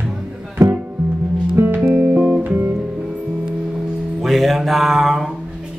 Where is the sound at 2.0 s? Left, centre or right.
Right.